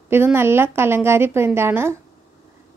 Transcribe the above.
ഇത് നല്ല കലങ്കാരി പ്രിന്റാണ്.